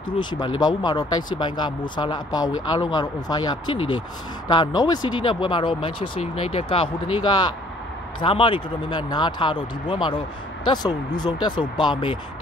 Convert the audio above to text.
သူတို့ရှိမှာလီဗာပူးမှာတော့တိုက်စစ်ပိုင်းကမိုဆာလာအပါအဝင်အားလုံးကတော့ on fire ဖြစ်နေတယ်။ဒါ Norwich City နဲ့ပွဲမှာတော့ Manchester United ကဟိုတနေ့ကကစားသမားတွေတော်တော်များများနားထားတော့ဒီပွဲမှာတော့တက်ဆုံလူစုံတက်ဆုံပါမယ်။